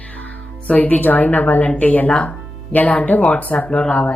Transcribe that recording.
So ఇది join అవ్వాలంటే ఎలా అంటే వాట్సాప్లో రావాలి.